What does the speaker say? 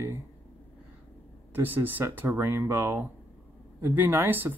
This is set to rainbow. It'd be nice if